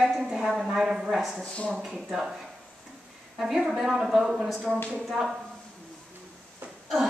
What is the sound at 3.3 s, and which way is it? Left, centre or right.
A woman's voice, centre.